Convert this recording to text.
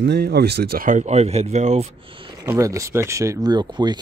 In there. Obviously it's a overhead valve. I read the spec sheet real quick.